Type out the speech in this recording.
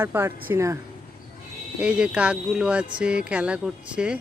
আর পারছি না। এই যে কাকগুলো আছে, খেলা করছে।